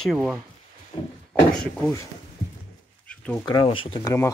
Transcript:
Чего? Кушай, кушай. Что-то украла, что-то громыхало.